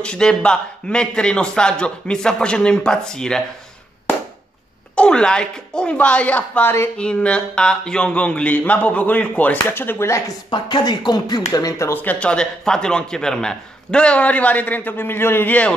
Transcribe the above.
Ci debba mettere in ostaggio, mi sta facendo impazzire. Un like, un vai a fare in a Yonghong Li, ma proprio con il cuore, schiacciate quel like, spaccate il computer mentre lo schiacciate, fatelo anche per me. Dovevano arrivare i 32 milioni di euro.